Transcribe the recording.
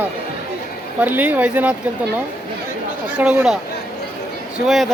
పర్లి వైద్యనాథ్కి వెళ్తున్నాం. అక్కడ కూడా శివయ్య.